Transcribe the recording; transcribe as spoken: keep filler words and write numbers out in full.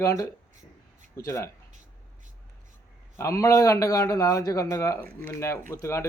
കാണ്ട് കുഴിച്ചതാണ്. നമ്മളത് കണ്ട് കാണ്ട് നാലഞ്ച് കന്ന് പിന്നെ കുത്തുകാണ്ട്.